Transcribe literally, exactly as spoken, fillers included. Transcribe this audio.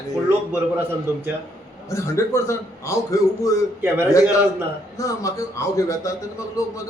पूण लोक बरोबर आसा न्हू तुमच्या? अरे हंड्रेड पर्संट. हांव खंय उबो कॅमेराची गरज ना. ना म्हाका. हांव खंय वेता तेन्ना म्हाका लोक म्हाका.